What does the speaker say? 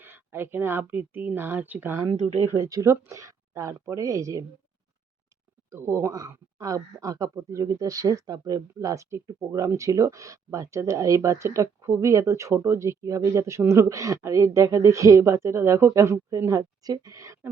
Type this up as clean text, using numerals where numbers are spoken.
আর এখানে আবৃত্তি, নাচ, গান দুটোই হয়েছিল। তারপরে এই যে তো আঁকা প্রতিযোগিতা শেষ, তারপরে লাস্টে একটু প্রোগ্রাম ছিল বাচ্চাদের। আর এই বাচ্চাটা খুবই এত ছোটো যে কীভাবে যে এত সুন্দর, আর এর দেখা দেখি এই বাচ্চাটা দেখো কেমন করে নাচছে।